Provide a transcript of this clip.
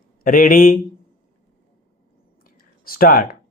Ready, start.